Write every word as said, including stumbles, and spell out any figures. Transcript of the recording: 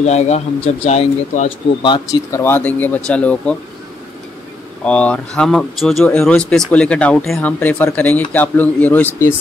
जाएगा। हम जब जाएंगे तो आज को बातचीत करवा देंगे बच्चा लोगों को। और हम जो जो एरोस्पेस को लेकर डाउट है, हम प्रेफर करेंगे कि आप लोग एरोस्पेस।